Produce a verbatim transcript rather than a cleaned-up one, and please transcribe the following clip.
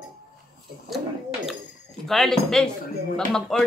Garlic base. Pag mag-order.